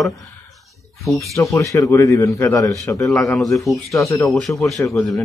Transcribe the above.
ফুপসটা পরিষ্কার করে দিবেন, ফেদারের সাথে লাগানো যে ফুপসটা আছে এটা অবশ্যই পরিষ্কার করে দিবেন।